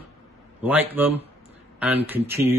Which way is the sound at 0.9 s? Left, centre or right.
Centre.